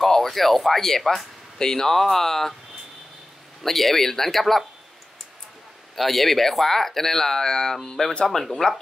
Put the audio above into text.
Có cái ổ khóa dẹp á thì nó dễ bị đánh cắp lắm, dễ bị bẻ khóa, cho nên là bên shop mình cũng lắp.